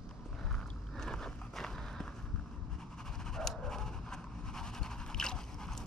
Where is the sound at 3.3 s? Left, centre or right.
Centre.